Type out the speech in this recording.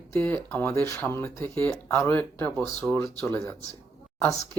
আমাদের সামনে থেকে আরো একটা বছর চলে যাচ্ছে। আজকে।